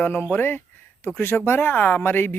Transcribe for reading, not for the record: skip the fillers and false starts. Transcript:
নম্বরে। তো কৃষক ভাইরা, আমার এই